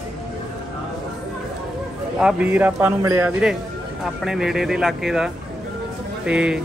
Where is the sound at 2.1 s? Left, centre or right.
Centre.